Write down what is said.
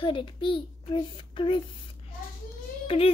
Could it be? Grizz, grizz, grizz.